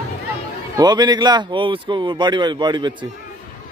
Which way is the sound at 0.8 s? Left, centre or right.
Centre.